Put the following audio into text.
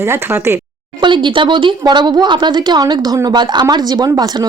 যায় থানাতে। বলে গীতা বৌদি, বড়বাবু আপনাদেরকে অনেক ধন্যবাদ আমার জীবন বাঁচানো।